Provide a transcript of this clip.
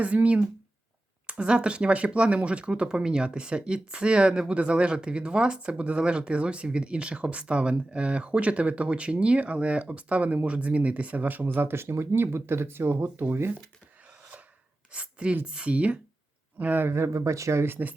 Змін. Завтрашні ваші плани можуть круто помінятися, і це не буде залежати від вас, це буде залежати зовсім від інших обставин. Хочете ви того чи ні, але обставини можуть змінитися в вашому завтрашньому дні, будьте до цього готові. Стрільці, вибачаюсь, не.